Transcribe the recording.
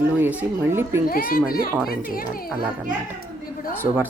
వేసి మళ్ళీ పింక్ వేసి మళ్ళీ ఆరెంజ్ వేయాలి, అలాగనమాట. సో.